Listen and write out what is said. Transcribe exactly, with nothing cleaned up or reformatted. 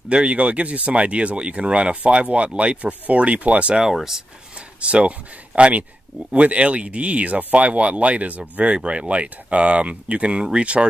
There you go. It gives you some ideas of what you can run a five watt light for forty plus hours. So, I mean, with L E Ds, a five watt light is a very bright light. Um, you can recharge.